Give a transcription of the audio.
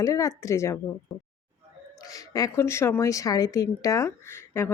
রাত্রে যাব। এখন সময় 3:30। এখন।